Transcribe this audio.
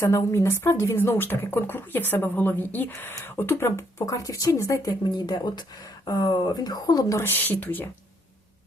На умі. Насправді він знову ж таки конкурує в себе в голові. І отут прям по карті вчення, знаєте, як мені йде, от він холодно розчитує.